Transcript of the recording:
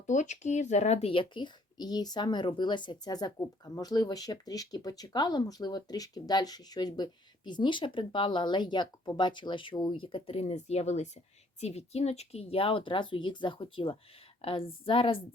Точки, заради яких і саме робилася ця закупка. Можливо, ще б трішки почекала, можливо, трішки б далі щось би пізніше придбала, але як побачила, що у Екатерини з'явилися ці відтіночки, я одразу їх захотіла. Зараз.